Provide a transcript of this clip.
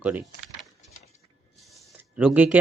করি। রোগীকে।